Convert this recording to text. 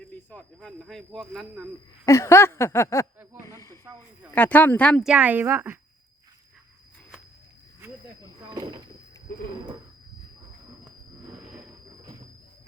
รีสอร์ทอยู่หั่น ให้พวกนั้นนั้น ให้พวกนั้นไปเช่าอยู่แถว กระท่อมทำใจวะ มืดได้คนเช่า.